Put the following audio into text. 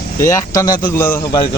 এই একটা না এতগুলো বাইর।